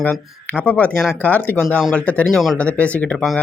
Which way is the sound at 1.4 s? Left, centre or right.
Left.